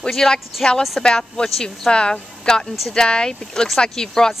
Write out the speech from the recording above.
Would you like to tell us about what you've gotten today? It looks like you've brought